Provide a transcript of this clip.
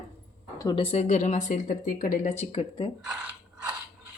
थोडंसं गरम असेल तर ते कडेला चिकटतं.